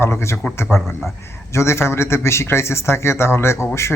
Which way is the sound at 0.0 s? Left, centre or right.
Left.